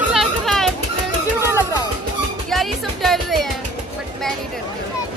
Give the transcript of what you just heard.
लग रहा है, क्यों डर लग रहा है यार? ये सब डर रहे हैं बट मैं नहीं डर रही।